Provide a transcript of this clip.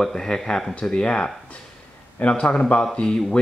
What the heck happened to the app? And I'm talking about the